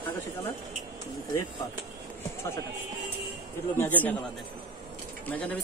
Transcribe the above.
আকাশি colour, red পার, 600 টাকা। এগুলো ম্যাজেন্টা কালার দেখেন, ম্যাজেন্টা।